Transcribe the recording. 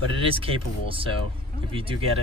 But it is capable, so if you do get it,